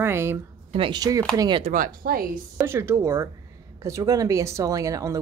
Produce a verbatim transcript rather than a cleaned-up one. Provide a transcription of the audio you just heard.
Frame to make sure you're putting it at the right place. Close your door, because we're gonna be installing it on the